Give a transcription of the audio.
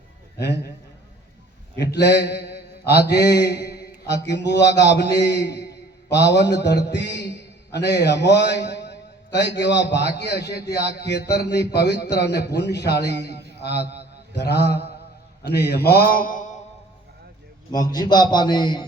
હે, એટલે આજે આ કિંબુવા ગામની પાવન ધરતી અને એમાંય કંઈક એવા ભાગ્ય હશે તે આ ખેતરની પવિત્ર અને પુણ્યશાળી આ ધરા અને એમાં મગજી બાપાની.